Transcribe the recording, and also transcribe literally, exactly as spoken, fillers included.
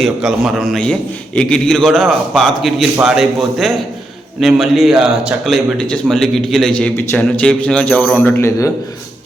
ఈ యొక్క అలమార ఉన్నాయి. ఈ కిటికీలు కూడా పాత కిటికీలు పాడైపోతే నేను మళ్ళీ ఆ చెక్కలు అవి పెట్టించేసి మళ్ళీ కిటికీలు అవి చేయించాను. చేయించిన కానీ ఎవరు ఉండట్లేదు.